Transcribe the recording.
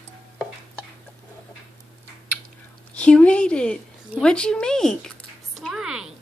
You made it. Yeah. What'd you make? Slime.